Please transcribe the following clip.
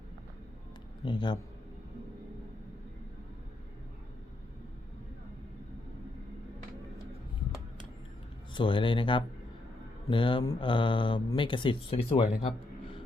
นี่ครับ สวยเลยนะครับ เนื้อ เมกสิทธิ์สวยๆนะครับ